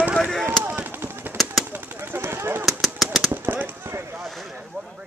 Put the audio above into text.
Right in.